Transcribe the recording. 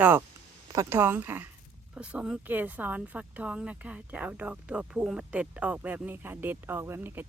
ดอกฟักทองค่ะ ผสมเกสรฟักทองนะคะ จะเอาดอกตัวผู้มาเด็ดออกแบบนี้ค่ะ เด็ดออกแบบนี้ก็